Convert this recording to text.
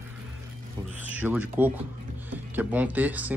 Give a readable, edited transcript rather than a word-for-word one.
Os gelo de coco, que é bom ter sempre.